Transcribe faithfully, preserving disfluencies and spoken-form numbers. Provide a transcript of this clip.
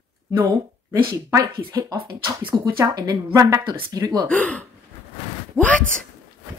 No. Then she bite his head off and chop his kuku jiao and then run back to the spirit world. What?